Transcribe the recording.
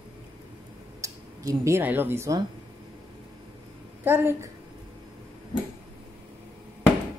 Ghimbir, I love this one. Garlic.